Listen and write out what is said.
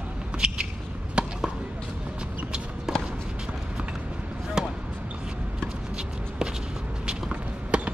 0-1.